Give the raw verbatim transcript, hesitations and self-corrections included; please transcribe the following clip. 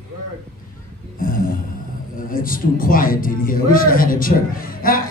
Uh, it's too quiet in here. I wish I had a church. Uh,